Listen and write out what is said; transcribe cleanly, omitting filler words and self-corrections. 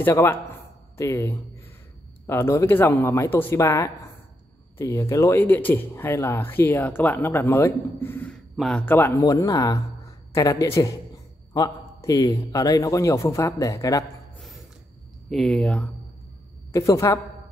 Chào các bạn. Thì đối với cái dòng máy Toshiba ấy, thì cái lỗi địa chỉ hay là khi các bạn lắp đặt mới mà các bạn muốn là cài đặt địa chỉ thì ở đây nó có nhiều phương pháp để cài đặt. Thì cái phương pháp